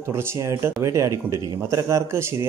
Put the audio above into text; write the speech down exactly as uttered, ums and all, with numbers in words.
തുടർച്ചയായിട്ട് വേട്ടയാടിക്കൊണ്ടിരിക്കും. അത്തരക്കാർക്ക് ശരിയായ